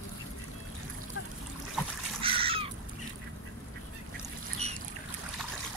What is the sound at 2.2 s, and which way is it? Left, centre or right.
Crow, centre.